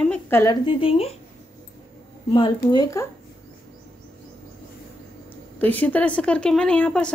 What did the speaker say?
हमें कलर दे देंगे मालपुए का। तो इसी तरह से करके मैंने यहाँ पर।